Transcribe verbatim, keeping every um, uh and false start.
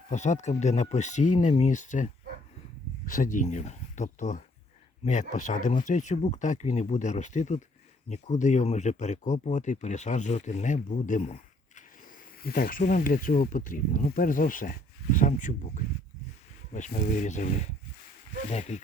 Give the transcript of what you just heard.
Посадка буде на постійне місце садіння. Тобто ми як посадимо цей чубук, так він і буде рости тут. Нікуди його ми вже перекопувати і пересаджувати не будемо. І так, що нам для цього потрібно? Ну, перш за все, сам чубук. Ось ми вирізали декілька.